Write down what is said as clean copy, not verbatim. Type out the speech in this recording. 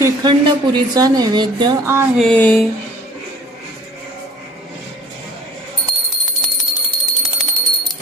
श्रीखंडपुरीचा नैवेद्य आहे.